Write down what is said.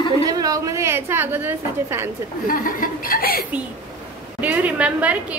म्हणजे व्लॉग मध्ये यायच्या अगोदरच तिचे फॅन्स आहेत. Do you remember की?